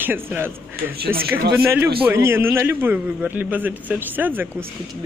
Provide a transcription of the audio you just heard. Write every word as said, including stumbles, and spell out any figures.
Сразу. Короче, То есть как бы на любой, не, ну на любой выбор. Либо за пятьсот шестьдесят закуску тебе.